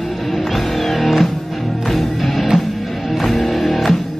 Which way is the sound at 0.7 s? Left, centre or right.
Centre.